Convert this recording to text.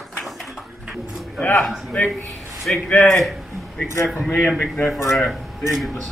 Yeah, big, big day. Big day for me and big day for the team. It was.